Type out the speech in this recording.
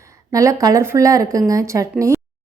நல்லா கலர்ஃபுல்லாக இருக்குங்க சட்னி.